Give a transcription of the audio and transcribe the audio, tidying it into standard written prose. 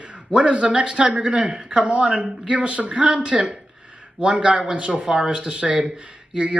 When is the next time you're going to come on and give us some content? One guy went so far as to say, you're